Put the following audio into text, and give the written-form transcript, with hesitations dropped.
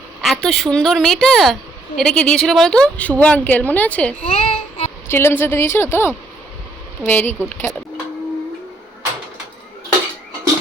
এত সুন্দর মেয়েটা, এটা কি দিয়েছিল বলো তো? শুভ আঙ্কেল, মনে আছে? হ্যাঁ। চিলড্রেন্স ডেতে দিয়েছিল তো? ভেরি গুড খেলা।